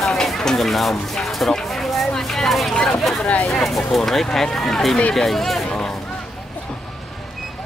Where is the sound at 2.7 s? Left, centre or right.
Centre.